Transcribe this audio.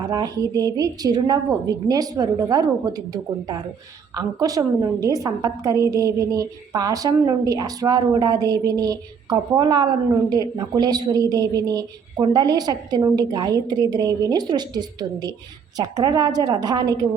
వారాహీదేవి చిరునవ్వు విఘ్నేశ్వరుడుగా రూపుదిద్దుకుంటారు. అంకుశం నుండి సంపత్కరీదేవిని, పాశం నుండి అశ్వారూఢాదేవిని, కపోలాల నుండి నకులేశ్వరీదేవిని, కుండలీ శక్తి నుండి గాయత్రీదేవిని సృష్టిస్తుంది. చక్రరాజ రథానికి.